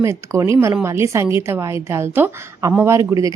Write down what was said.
ఎత్తుకొని మనం మళ్ళీ సంగీత వాయిద్యాలతో అమ్మవారి గుడి దగ్గర.